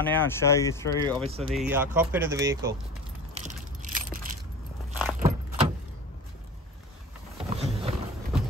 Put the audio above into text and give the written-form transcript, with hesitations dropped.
Now and show you through obviously the cockpit of the vehicle.